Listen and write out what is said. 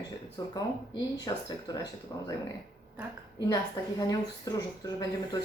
córką i siostrę, która się tobą zajmuje. Tak. I nas, takich aniołów stróżów, którzy będziemy tu.